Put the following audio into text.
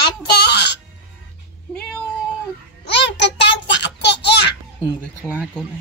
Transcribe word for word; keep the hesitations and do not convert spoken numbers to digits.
វាខ្លាចកូន។